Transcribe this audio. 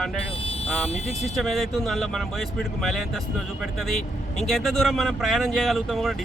100 music system ఏదైతే ఉందో అందులో మనం పోయే స్పీడ్కు మైలేజ్ ఎంత వస్తుందో చూపెడుతుంది. ఇంకెంత దూరం మనం ప్రయాణం చేయగలుగుతామో కూడా.